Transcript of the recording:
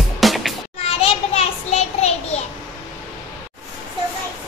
हमारे bracelet ready है।